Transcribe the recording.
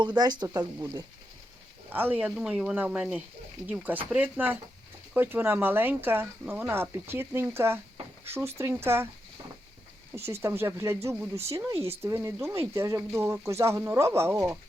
Дасть, то так буде. Але я думаю, вона в мене дівка спритна, хоч вона маленька, але вона апетитненька, шустренька. Щось там вже глядзю, буду сіно їсти. Ви не думаєте, я вже буду коза гонорова, о.